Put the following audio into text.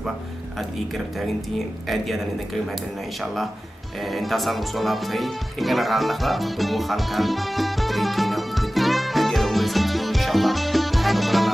Aad ii garab taagantihiin, aad iyo aadaan idinkaga mahadcelinaa insha Allah. Intaasaan usoo laabtay, igana raali naqda hadduu muuqaalkan dareenkiina u bedelo. Aad iyo aad umahadsantihiin insha Allah. Waxaan.